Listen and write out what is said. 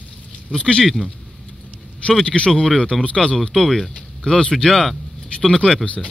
Розкажіть, ну. Що ви тільки що говорили, там розказували, хто ви є? Казали суддя, чи то наклепи все?